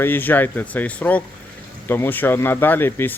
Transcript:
Проїжджайте цей срок, тому що надалі після.